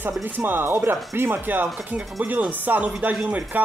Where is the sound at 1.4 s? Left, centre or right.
Right.